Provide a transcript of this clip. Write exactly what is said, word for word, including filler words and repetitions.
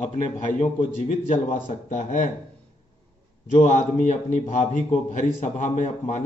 अपने भाइयों को जीवित जलवा सकता है? जो आदमी अपनी भाभी को भरी सभा में अपमानित।